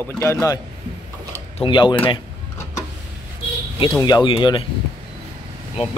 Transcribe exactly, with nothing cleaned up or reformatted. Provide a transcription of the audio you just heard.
Bên trên thôi. Thùng dầu này nè, cái thùng dầu gì vô này. Một.